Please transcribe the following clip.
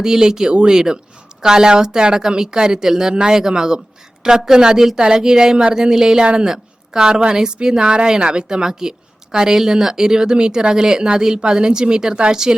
നദിയിലേക്ക് ഊളിയിടും. കാലാവസ്ഥ അടക്കം ഇക്കാര്യത്തിൽ നിർണായകമാകും. ട്രക്ക് നദിയിൽ തലകീഴായി മറിഞ്ഞ നിലയിലാണെന്ന് കാർവാൻ SP Narayana വ്യക്തമാക്കി. കരയിൽ നിന്ന് 20 മീറ്റർ അകലെ നദിയിൽ 15 മീറ്റർ താഴ്ചയിൽ.